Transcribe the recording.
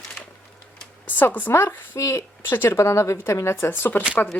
Sok z marchwi, przecier bananowy, witamina C. Super skład.